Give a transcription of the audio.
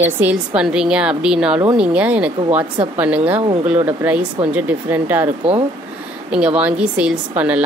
Sales பண்ணுறீங்க அப்படின்னாலும் நீங்கள் எனக்கு வாட்ஸ்அப் பண்ணுங்கள். உங்களோட ப்ரைஸ் கொஞ்சம் டிஃப்ரெண்ட்டாக இருக்கும். நீங்கள் வாங்கி சேல்ஸ் பண்ணலாம்.